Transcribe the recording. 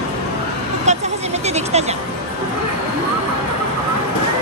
復活初めてできたじゃん。